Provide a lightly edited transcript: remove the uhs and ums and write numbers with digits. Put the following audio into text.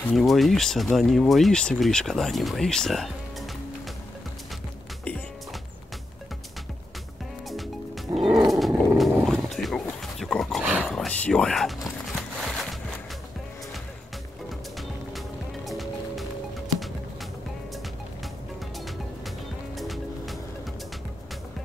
Не боишься, да, не боишься, Гришка, да, не боишься. Ух ты, какая красивая.